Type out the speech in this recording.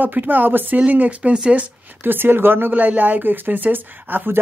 प्रफिटमा अब selling expenses, त्यो cell गर्नको लागि लागेको एक्सपेन्सेस, आफू।